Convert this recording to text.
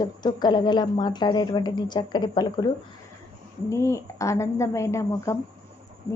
చెప్తూ గలగల మాట్లాడేటువంటి నీ చక్కటి పలుకులు, నీ ఆనందమైన ముఖం.